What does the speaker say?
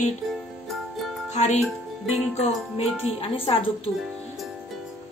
खारीक, डिंक, मेथी आणि साजूक तूप.